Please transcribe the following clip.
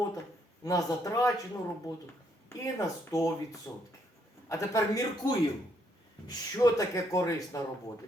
На затрачену роботу і на 100%. А тепер міркуємо, що таке корисна робота.